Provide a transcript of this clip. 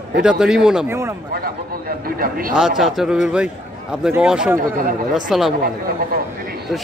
এটা আপনার imo number? আচ্ছা আচ্ছা রবিউল ভাই, আপনাকে অসংখ্য ধন্যবাদ। আসসালামু আলাইকুম।